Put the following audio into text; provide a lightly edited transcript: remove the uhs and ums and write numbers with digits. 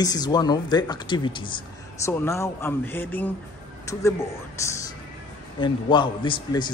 This is one of the activities. So now I'm heading to the boat. And wow, this place